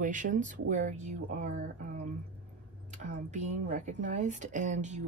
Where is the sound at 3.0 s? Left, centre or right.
Right.